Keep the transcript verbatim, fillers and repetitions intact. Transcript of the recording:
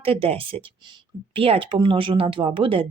десять. п'ять помножу на два буде.